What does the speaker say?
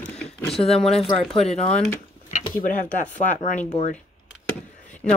So then whenever I put it on, he would have that flat running board. Now,